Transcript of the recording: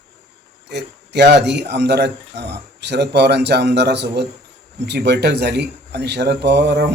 त्याआधी शरद पवारांच्या आमदारासोबत तुमची बैठक झाली आणि शरद पवार.